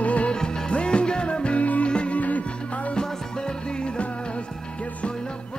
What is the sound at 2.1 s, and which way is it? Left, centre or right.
Music, left.